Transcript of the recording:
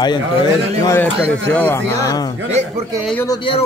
Ay, entonces no desperdició, ajá. Porque ellos nos dieron.